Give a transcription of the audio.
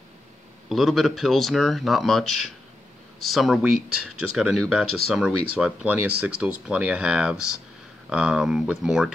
A little bit of Pilsner, not much. Summer wheat, just got a new batch of summer wheat, so I have plenty of sixtels, plenty of halves, with more